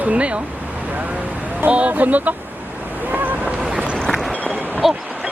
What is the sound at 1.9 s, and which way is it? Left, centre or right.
Speech, right.